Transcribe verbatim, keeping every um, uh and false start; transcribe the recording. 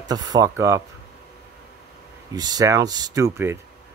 The fuck up. You sound stupid.